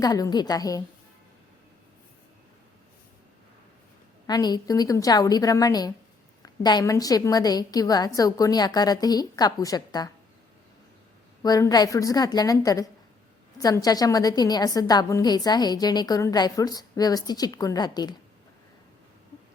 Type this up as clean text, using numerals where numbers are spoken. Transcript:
घालून घेत आहे. आणि तुम्ही तुमच्या आवडीप्रमाणे डायमंड शेपमध्ये किंवा चौकोनी आकारातही कापू शकता. वरून ड्रायफ्रूट्स घातल्यानंतर चमच्याच्या मदतीने असं दाबून घ्यायचं आहे, जेणेकरून ड्रायफ्रूट्स व्यवस्थित चिटकून राहतील.